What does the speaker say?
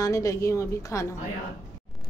बनाने लगी हूँ अभी खाना।